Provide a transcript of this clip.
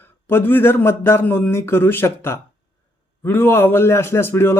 पदवीधर मतदार नोंदणी करू शकता. व्हिडिओ आवडले असल्यास व्हिडिओला